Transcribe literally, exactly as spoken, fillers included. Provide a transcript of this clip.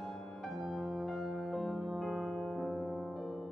(no speech)